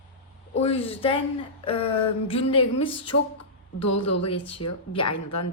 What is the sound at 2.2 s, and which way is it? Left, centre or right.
Speech, centre.